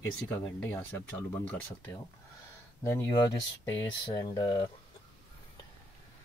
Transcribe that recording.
AC का went है, यहाँ से आप चालू बंद कर सकते हो। Then you have this space and.